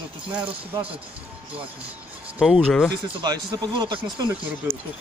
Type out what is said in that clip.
Тут не розкидати желательно. Поуже, да? Якщо це, да, якщо це подворот так на спину, як ми робили, то.